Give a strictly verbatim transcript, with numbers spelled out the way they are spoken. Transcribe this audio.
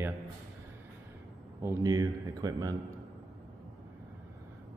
All new equipment.